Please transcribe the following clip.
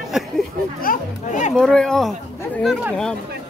Mâu rui ôh.